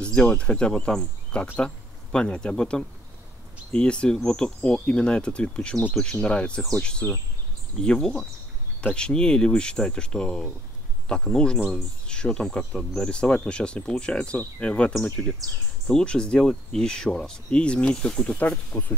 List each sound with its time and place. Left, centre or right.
0.0 s speech: centre